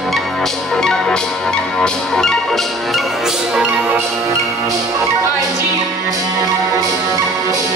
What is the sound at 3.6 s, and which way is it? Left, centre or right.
Music, centre.